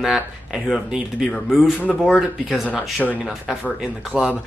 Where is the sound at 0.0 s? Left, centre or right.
Centre.